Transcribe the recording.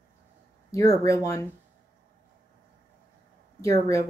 You're a real one. You're a real